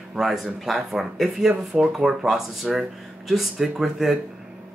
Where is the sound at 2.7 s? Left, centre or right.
Centre.